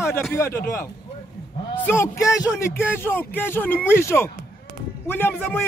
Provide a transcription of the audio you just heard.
Watapiga watoto wao. So kesho ni kesho, kesho ni mwisho. William Samoei.